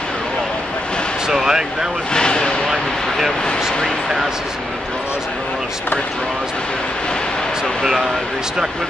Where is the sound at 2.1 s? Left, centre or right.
Left.